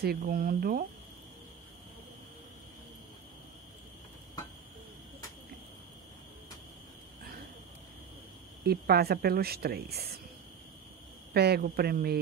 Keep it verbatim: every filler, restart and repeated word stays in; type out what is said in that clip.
Segundo. E passa pelos três. Pega o primeiro.